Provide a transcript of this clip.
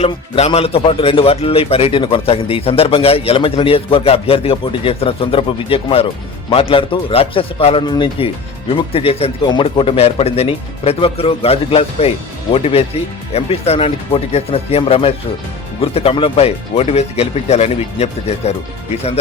గ్రామాలతో పాటు 2 వార్డులలో ఈ పర్యటన కొనసాగింది. ఈ సందర్భంగా యలమంచిలి నియోజకవర్గ అభ్యర్థిగా పోటీ చేస్తున్న సుందరపు విజయకుమార్ మాట్లాడుతూ రాక్షస పాలన నుంచి విముక్తి చేసేందుకు ఉమ్మడి కూటమి ఏర్పడిందని, ప్రతి ఒక్కరూ గాజు గ్లాసుపై ఓటు వేసి ఎంపీ స్థానానికి పోటీ చేస్తున్న సీఎం రమేష్ గుర్తు కమలంపై ఓటు వేసి గెలిపించాలని విజ్ఞప్తి చేశారు. ఈ సందర్భంగా